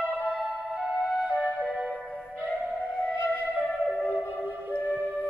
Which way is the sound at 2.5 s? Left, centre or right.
Right.